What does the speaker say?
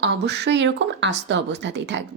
অবশ্যই এরকম আস্ত অবস্থাতেই থাকবে।